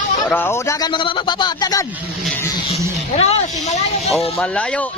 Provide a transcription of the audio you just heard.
Rao, dagan mga mama, papa, dagan. Pero si malayo. Oh, malayo.